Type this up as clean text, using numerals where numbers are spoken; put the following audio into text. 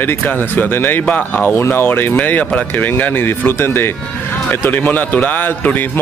América, la ciudad de Neiva, a una hora y media para que vengan y disfruten de el turismo natural, turismo.